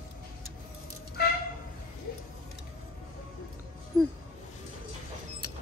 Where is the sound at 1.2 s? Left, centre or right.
Left.